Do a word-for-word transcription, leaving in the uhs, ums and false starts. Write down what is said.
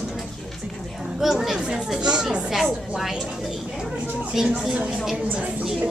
Well, and it says that she sat quietly, thinking and listening.